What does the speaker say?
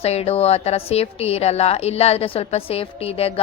Side ಆ ಥರ safety ಇರಲ್ಲ, ಇಲ್ಲಾದರೆ ಸ್ವಲ್ಪ ಸೇಫ್ಟಿ ಇದೆ.